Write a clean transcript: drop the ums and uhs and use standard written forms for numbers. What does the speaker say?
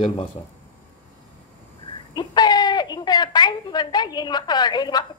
7 மாசம்? இப்ப இந்த 15 வந்தா 7 மாசம், 7 மாசம்.